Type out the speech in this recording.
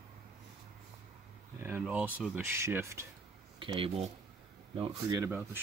And also the shift cable. Don't forget about the